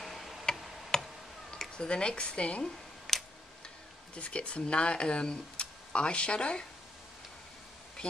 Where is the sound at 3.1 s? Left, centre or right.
Centre.